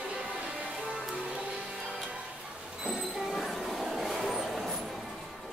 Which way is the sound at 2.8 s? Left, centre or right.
Centre.